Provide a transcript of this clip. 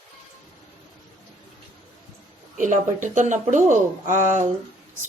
ఇలా పెట్టుతున్నప్పుడు ఆ.